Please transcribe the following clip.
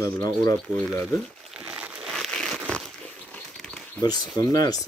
Bilan o'rab qo'yiladi. Bir siqim narsa.